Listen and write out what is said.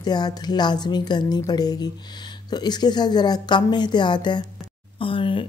एहतियात लाजमी करनी पड़ेगी। तो इसके साथ ज़रा कम एहतियात है। और।